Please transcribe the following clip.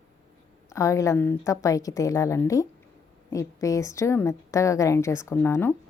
Oil అంతా పైకి తేలాలండి. ఈ పేస్ట్ మెత్తగా గ్రైండ్ చేసుకున్నాను.